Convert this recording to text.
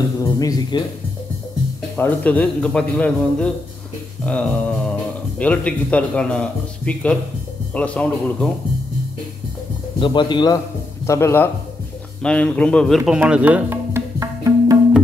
இருக்குது மியூசிக்கு. அடுத்தது இங்கே பார்த்தீங்களா, இது வந்து எலக்ட்ரிக் கித்தாருக்கான ஸ்பீக்கர், நல்லா சவுண்டு கொடுக்கும். இங்கே பார்த்தீங்களா தபேலா, நான் எனக்கு ரொம்ப விருப்பமானது.